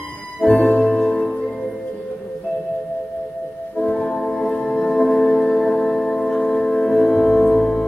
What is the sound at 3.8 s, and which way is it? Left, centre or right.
Music, left.